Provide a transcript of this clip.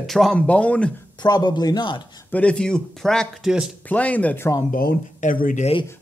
Trombone? Probably not. But if you practiced playing the trombone every day,